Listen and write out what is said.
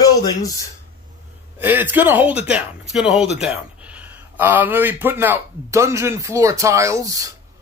Buildings. It's going to hold it down. It's going to hold it down. I'm going to be putting out dungeon floor tiles.